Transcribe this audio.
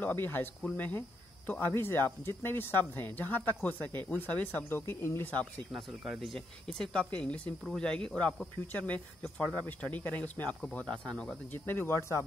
अभी high school में हैं तो अभी से आप जितने भी शब्द हैं जहाँ तक हो सके उन सभी शब्दों की इंग्लिश आप सीखना शुरू कर दीजिए। इससे तो आपकी इंग्लिश इंप्रूव हो जाएगी और आपको फ्यूचर में जो फर्दर आप स्टडी करेंगे उसमें आपको बहुत आसान होगा। तो जितने भी वर्ड्स आप